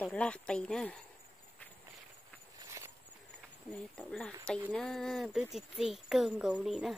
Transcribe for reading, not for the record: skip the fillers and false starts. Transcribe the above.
Taum laj qis na. Taum laj qis na, twb txi txi kawg nkaus li na.